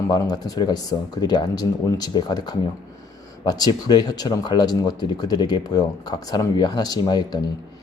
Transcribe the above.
바람 같은 소리가 있어 그들이 앉은 온 집에 가득하며 마치 불의 혀처럼 갈라지는 것들이 그들에게 보여 각 사람 위에 하나씩 임하여 있더니.